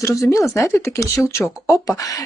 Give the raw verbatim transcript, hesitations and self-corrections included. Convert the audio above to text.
Зрозуміла, знаєте, такий щелчок, опа.